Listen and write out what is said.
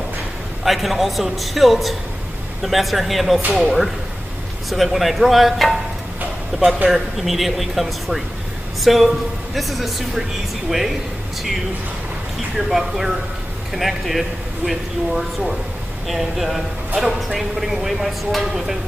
I can also tilt the Messer handle forward so that when I draw it, the buckler immediately comes free. So this is a super easy way to keep your buckler connected with your sword. And I don't train putting away my sword without